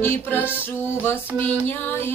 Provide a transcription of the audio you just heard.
И прошу вас меня.